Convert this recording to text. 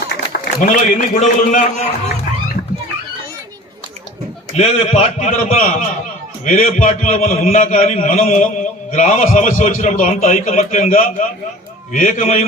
మనలో ఎన్ని గొడవలున్నా, లేదా పార్టీ తరపున వేరే పార్టీలో మనం ఉన్నా కానీ, మనము గ్రామ సమస్య వచ్చినప్పుడు అంత ఐకమత్యంగా ఏకమై.